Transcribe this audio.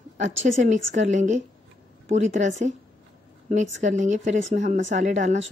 अच्छे से मिक्स कर लेंगे, पूरी तरह से मिक्स कर लेंगे। फिर इसमें हम मसाले डालना।